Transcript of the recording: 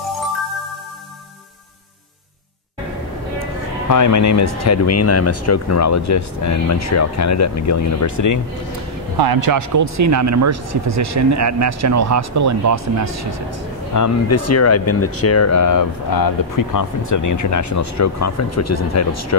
Hi, my name is Ted Wein. I'm a stroke neurologist in Montreal, Canada at McGill University. Hi, I'm Josh Goldstein. I'm an emergency physician at Mass General Hospital in Boston, Massachusetts. This year I've been the chair of the pre-conference of the International Stroke Conference, which is entitled Stroke.